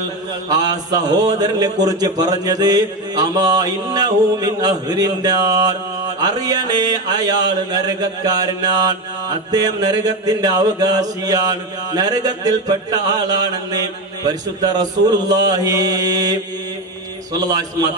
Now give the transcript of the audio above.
ആ സഹോദരനെ കുറിച്ച് പറഞ്ഞത് അമാ ഇന്നഹു മിൻ അഹ്ലിന്നാർ, അറിയണേ അയാൾ നരകക്കാരനാണ്, അദ്ദേഹം നരകത്തിന്റെ അവകാശിയാണ്, നരകത്തിൽപ്പെട്ട ആളാണെന്ന് പരിശുദ്ധ റസൂലുള്ളാഹി സ്വല്ലല്ലാഹു അലൈഹി വസല്ലം.